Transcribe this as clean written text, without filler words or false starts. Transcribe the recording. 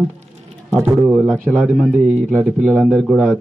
అప్పుడు లక్షలాది మంది ఇట్లాంటి పిల్లలందరికీ కూడా.